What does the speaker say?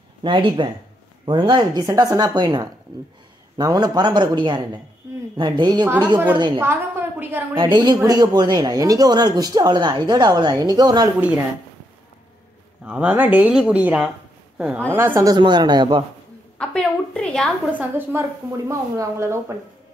நான் அடிப்பேன். ஒழுங்காக டீசெண்டாக சொன்னால் போயிடலாம். நான் ஒன்றும் பரம்பரை குடிகாரன் இல்லை. நான் டெய்லியும் குடிக்க போகிறதும் இல்லை. பரம்பரை குடிக்காரங்க. நான் டெய்லியும் குடிக்க போகிறதும் இல்லை. என்றைக்கோ ஒரு நாள் குடிச்சிட்டு அவ்வளோதான், இதோட அவ்வளோதான். என்றைக்கோ ஒரு நாள் குடிக்கிறேன். அவன் அவன் டெய்லி குடிக்கிறான், அவன்லாம் சந்தோஷமாக இருக்கிறான்டா. எப்பா அப்ப என்ன விட்டுரு, யார் கூட சந்தோஷமா இருக்க முடியுமோ அவங்கள லவ் பண்ணு.